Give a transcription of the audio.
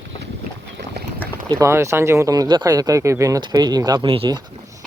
એ પણ હવે સાંજે હું તમને દેખાય કઈ કઈ ભે નથી પડી, ગાભણી છે.